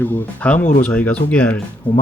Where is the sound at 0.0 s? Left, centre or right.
Left.